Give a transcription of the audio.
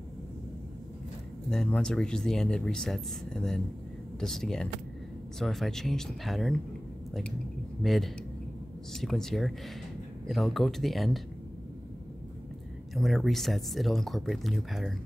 And then once it reaches the end, it resets and then does it again. So if I change the pattern, like mid sequence here, it'll go to the end, and when it resets, it'll incorporate the new pattern.